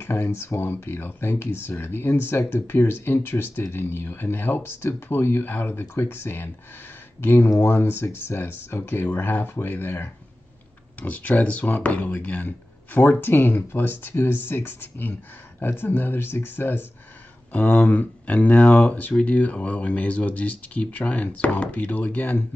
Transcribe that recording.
Kind swamp beetle. Thank you, sir. The insect appears interested in you and helps to pull you out of the quicksand. Gain 1 success. Okay, we're halfway there. Let's try the swamp beetle again. 14 plus 2 is 16. That's another success. And now, should we do, well, we may as well just keep trying. Swamp beetle again.